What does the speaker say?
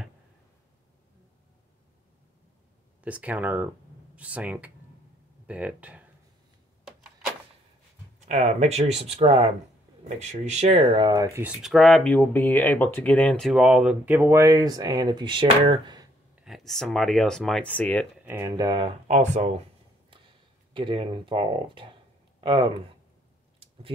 this countersink bit. Make sure you subscribe. Make sure you share. If you subscribe, you will be able to get into all the giveaways, and if you share, somebody else might see it and also get involved. If